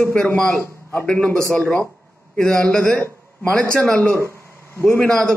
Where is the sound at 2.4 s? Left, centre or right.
Centre.